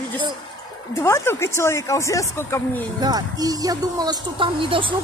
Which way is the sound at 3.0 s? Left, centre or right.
Centre.